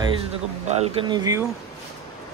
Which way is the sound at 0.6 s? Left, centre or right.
Centre.